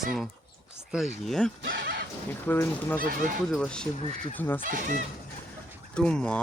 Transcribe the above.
Воно встає. І хвилинку назад виходила, ще був тут у нас такий туман.